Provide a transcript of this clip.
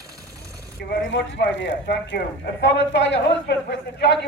Thank you very much, my dear. Thank you. And followed by your husband, Mr. Jaguar.